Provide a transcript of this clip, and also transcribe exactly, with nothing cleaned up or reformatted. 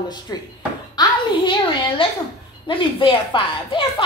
The street. I'm hearing, let's, let me verify. Verify.